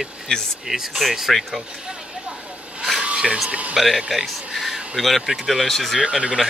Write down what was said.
It's crazy. Freak out. But yeah, guys, we're gonna pick the lunches here and we're gonna.